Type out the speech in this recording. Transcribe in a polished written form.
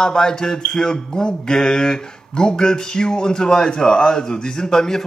Arbeitet für Google, Google View und so weiter. Also, sie sind bei mir.